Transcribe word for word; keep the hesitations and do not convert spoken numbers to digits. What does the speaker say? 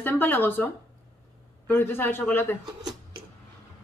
Está empalagoso, pero sí te sabe chocolate.